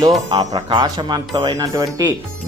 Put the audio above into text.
ఆ ప్రకాశవంతమైనటువంటి.